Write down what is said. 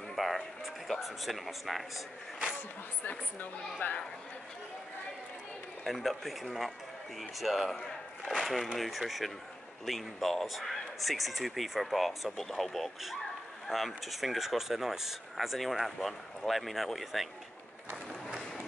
Barratt to pick up some cinema snacks. Cinema snacks, Norman Barrett. End up picking up these Optimum Nutrition lean bars, 62p for a bar, so I bought the whole box. Just fingers crossed they're nice. Has anyone had one? Let me know what you think.